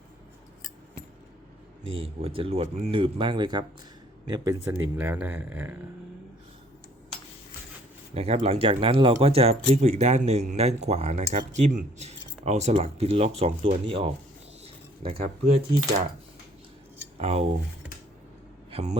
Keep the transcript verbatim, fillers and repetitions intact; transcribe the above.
นี่หัวจรวดมันหนืบมากเลยครับ เนี่ยเป็นสนิมแล้วนะฮะนะครับหลังจากนั้นเราก็จะพลิกไปอีกด้านหนึ่งด้านขวานะครับ จิ้มเอาสลักพินล็อกสองตัวนี้ออก นะครับ เพื่อที่จะ เอา hammer.